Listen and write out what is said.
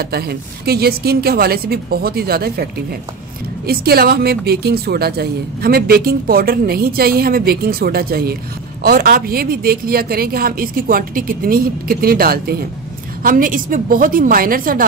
जाता है कि ये स्किन के हवाले से भी बहुत ही ज़्यादा इफेक्टिव है। इसके अलावा हमें बेकिंग सोडा चाहिए, हमें बेकिंग पाउडर नहीं चाहिए, हमें बेकिंग सोडा चाहिए। और आप ये भी देख लिया करें कि हम इसकी क्वांटिटी कितनी कितनी डालते हैं। हमने इसमें बहुत ही माइनर सा।